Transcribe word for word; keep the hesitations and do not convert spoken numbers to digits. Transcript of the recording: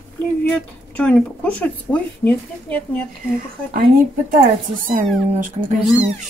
Привет. Что, они покушают? Ой, нет, нет, нет, нет, не выходи. Они пытаются сами немножко, но, конечно, у них